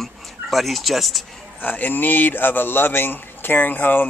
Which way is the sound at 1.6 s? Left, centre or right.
Left.